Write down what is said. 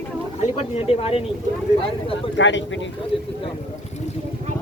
खाली पडते ते वारे नाही. गाडी.